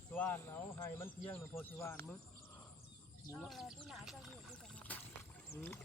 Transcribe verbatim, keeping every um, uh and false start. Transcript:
ว่านเอาให้มันเพียงนะพอสิว่านมึด เอาแล้วที่หนาเจ้าเห็ดด้วยกัน อืม